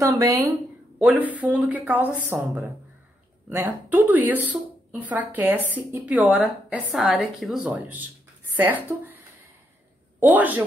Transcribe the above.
Também olho fundo que causa sombra, né? Tudo isso enfraquece e piora essa área aqui dos olhos, certo? Hoje eu